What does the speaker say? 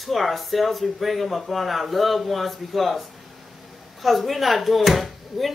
To ourselves, we bring them upon our loved ones because we're not doing.